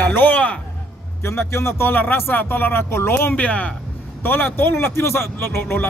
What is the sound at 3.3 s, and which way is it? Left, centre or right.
Speech, left.